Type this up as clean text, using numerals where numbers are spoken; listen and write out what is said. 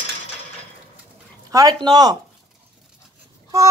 Heart, no.